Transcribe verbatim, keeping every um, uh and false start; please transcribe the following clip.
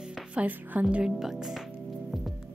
five hundred bucks.